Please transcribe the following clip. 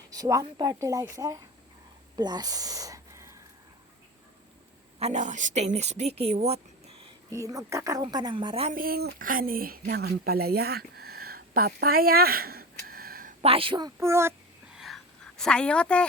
Swamp fertilizer plus stainless Vicky what, magkakaroon ka ng maraming ani ng ampalaya, papaya, passion fruit, sayote.